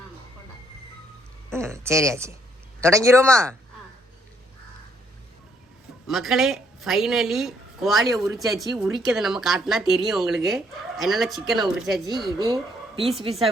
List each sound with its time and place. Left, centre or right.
1.5 s a sound: centre
2.8 s speech: centre
6.1 s a woman's voice: centre
12.1 s speech: centre